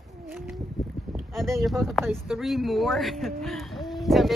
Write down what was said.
And then you're supposed to place 3 more to make